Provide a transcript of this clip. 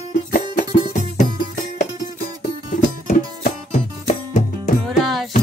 তোরা।